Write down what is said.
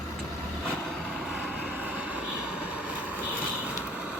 (no speech)